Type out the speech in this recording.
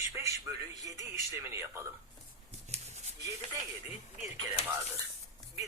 75 bölü 7 işlemini yapalım. 7'de 7 bir kere vardır.